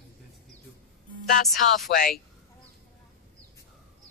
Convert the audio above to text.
That's halfway.